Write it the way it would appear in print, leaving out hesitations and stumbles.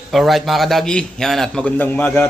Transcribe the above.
Alright mga kadagi, yan at magandang umaga.